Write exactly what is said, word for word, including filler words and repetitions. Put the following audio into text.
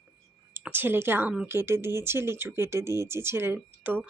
ছেলেকে আম কেটে দিয়েছি, লিচু কেটে দিয়েছি। ছেলের তো।